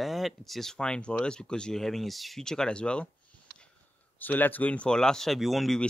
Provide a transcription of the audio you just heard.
It's just fine for us because you're having his future card as well. So let's go in for last try. We won't be